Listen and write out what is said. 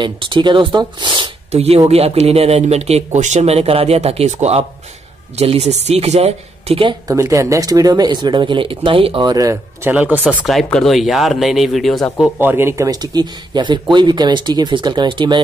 ठीक है दोस्तों, तो ये होगी आपके लीनियर अरेंजमेंट के एक क्वेश्चन मैंने करा दिया ताकि इसको आप जल्दी से सीख जाए। ठीक है, तो मिलते हैं नेक्स्ट वीडियो में। इस वीडियो में के लिए इतना ही, और चैनल को सब्सक्राइब कर दो यार, नई नई वीडियोस आपको ऑर्गेनिक केमिस्ट्री की या फिर कोई भी केमिस्ट्री की, फिजिकल केमिस्ट्री। मैं।